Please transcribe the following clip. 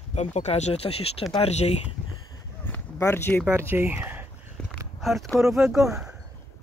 Wam pokażę coś jeszcze bardziej, bardziej, bardziej hardkorowego.